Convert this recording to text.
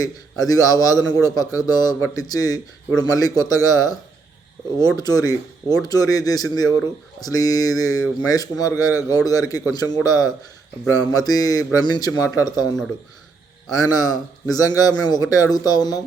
అది ఆ వాదన కూడా పక్కకు పట్టించి ఇప్పుడు మళ్ళీ కొత్తగా ఓటు చోరీ చేసింది ఎవరు? అసలు ఈ మహేష్ కుమార్ గౌడ్ గారికి కొంచెం కూడా మతి భ్రమించి మాట్లాడుతూ ఉన్నాడు ఆయన. నిజంగా మేము ఒకటే అడుగుతూ ఉన్నాం.